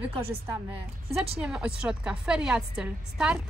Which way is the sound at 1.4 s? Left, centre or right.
Centre.